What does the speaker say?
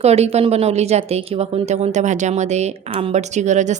कढी पण बनवली जाते किंवा कोणत्या कोणत्या भाज्यामध्ये आंबटची गरज.